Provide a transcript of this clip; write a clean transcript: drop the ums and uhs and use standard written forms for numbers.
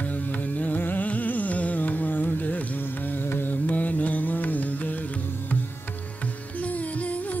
मन मंदिर में, मन मंदिर में। मन।